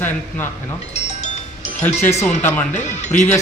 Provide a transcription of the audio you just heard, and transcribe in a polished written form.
Help చేస్తూ ఉంటామండి. Previous.